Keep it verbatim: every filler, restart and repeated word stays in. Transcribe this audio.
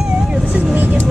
Here, this is Megan.